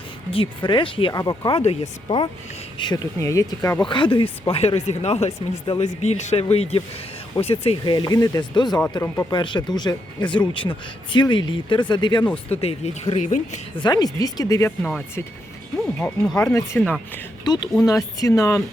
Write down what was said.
Deep Fresh, є авокадо, є спа. Що тут ні, є тільки авокадо і спа. Я розігналась, мені здалось більше видів. Ось оцей гель, він іде з дозатором, по-перше, дуже зручно. Цілий літр за 99 гривень замість 219. Ну, гарна ціна. Тут у нас ціна.